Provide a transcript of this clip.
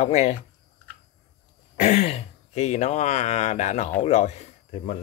Ống nghe khi nó đã nổ rồi thì mình.